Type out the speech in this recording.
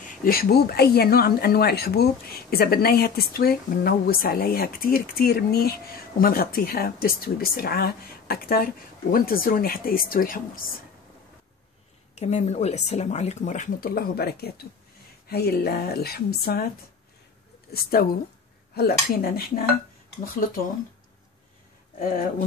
الحبوب أي نوع من أنواع الحبوب إذا بدنا إياها تستوي بننوص عليها كتير كتير منيح ومنغطيها بتستوي بسرعة أكتر. وانتظروني حتى يستوي الحمص. كمان بنقول السلام عليكم ورحمة الله وبركاته. هاي الحمصات استووا، هلأ فينا نحن نخلطهم.